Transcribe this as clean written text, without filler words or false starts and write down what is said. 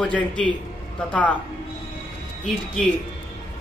जयंती तथा ईद की।